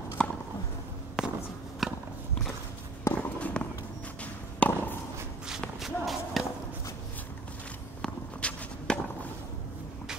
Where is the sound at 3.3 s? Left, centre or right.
Centre.